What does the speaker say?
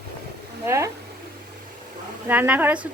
হ্যাঁ, রান্নাঘরে।